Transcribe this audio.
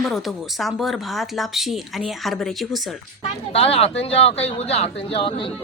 होतो भाऊ. सांबर, भात, लापशी आणि हरभऱ्याची उसळ. डाव्या हाताने जेवा काही, उजव्या हाताने जेवा काही.